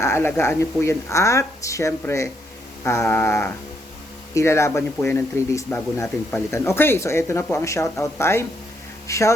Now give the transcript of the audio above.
Aalagaan nyo po yan at syempre, ilalaban nyo po yan ng 3 days bago natin palitan. Okay, so eto na po ang shout out time. Shout